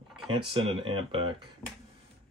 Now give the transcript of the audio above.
Can't send an amp back.